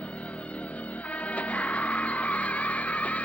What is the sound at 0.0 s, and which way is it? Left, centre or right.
Music, left.